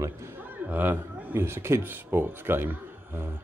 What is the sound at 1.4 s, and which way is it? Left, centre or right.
Speech, right.